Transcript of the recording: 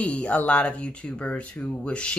A lot of YouTubers who will